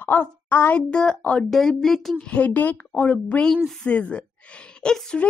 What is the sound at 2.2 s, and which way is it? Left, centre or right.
Speech, left.